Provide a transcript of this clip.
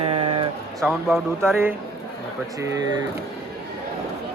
Sound bound ઉતારી ને પછી.